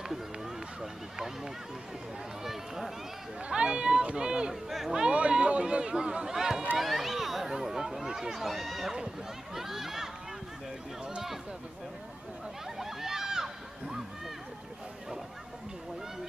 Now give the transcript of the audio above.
Spiller vi en Israel-kamp mot Det var det, for de gikk jo.